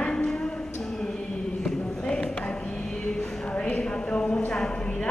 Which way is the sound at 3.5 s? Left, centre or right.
Left.